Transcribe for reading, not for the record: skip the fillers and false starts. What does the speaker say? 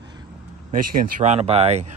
Michigan's surrounded by